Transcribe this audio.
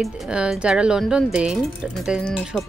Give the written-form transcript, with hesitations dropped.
যারা লন্ডন দেইন, তাইন সব।